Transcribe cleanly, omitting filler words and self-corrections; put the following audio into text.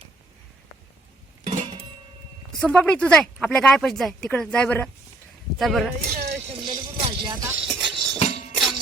सोनपापडी, तू जाय आपल्या गाय पैसे जाय तिकडं, जाय बरं, जाय बरं. शेंगदाणे पण भाजले आता.